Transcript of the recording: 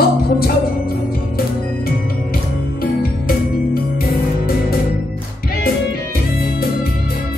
Không sao.